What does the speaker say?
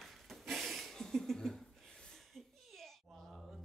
Yeah.